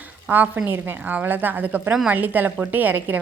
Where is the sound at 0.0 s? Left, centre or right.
Right.